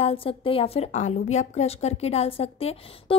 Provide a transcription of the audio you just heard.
डाल सकते हैं या फिर आलू भी आप क्रश करके डाल सकते हैं। तो।